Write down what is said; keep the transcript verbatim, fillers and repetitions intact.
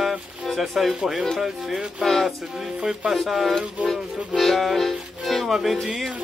Zé saiu correndo para ver pássaro e foi passar o em todo lugar. Tinha uma vendinha.